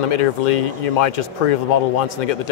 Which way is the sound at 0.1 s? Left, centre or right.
Left.